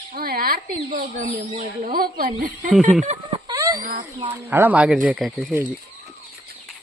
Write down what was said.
અમારે આરતી બહુ ગમે મોરલો હો પણ. હાલો, આગળ જે કાંઈક છે હજી.